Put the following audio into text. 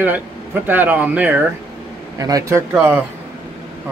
Put that on there, and I took a